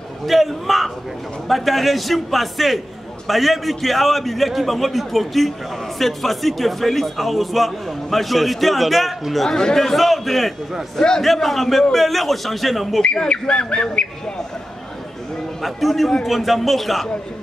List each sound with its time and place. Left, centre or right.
0.3 s speech: centre
9.5 s speech: centre
11.0 s a man's voice: centre
11.2 s speech: centre
13.0 s bird: left
15.6 s speech: centre